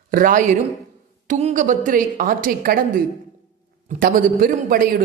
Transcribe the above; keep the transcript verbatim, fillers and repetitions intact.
ராயரும் துங்கபத்திரை ஆற்றை கடந்து தமது பெரும் படையுடன்.